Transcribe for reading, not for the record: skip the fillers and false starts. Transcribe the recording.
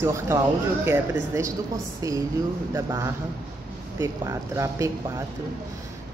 Senhor Cláudio, que é presidente do Conselho da Barra P4, AP4.